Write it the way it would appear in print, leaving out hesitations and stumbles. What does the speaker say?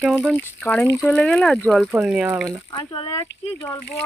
মতন কারেন্ট চলে গেলে আর জল ফল নেওয়া হবে না। আমি চলে যাচ্ছি, জল।